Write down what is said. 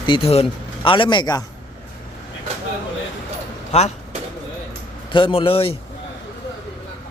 ตี turn เอาแล้วแม็กอะ ฮะ turn หมดเลย